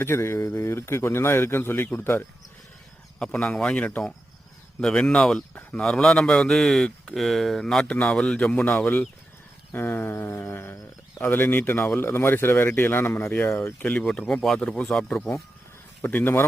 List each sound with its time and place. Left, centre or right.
0.0 s speech: left
3.2 s speech: centre
8.8 s speech: left
10.4 s a sound: left
11.2 s speech: left
13.8 s speech: centre
16.0 s speech: left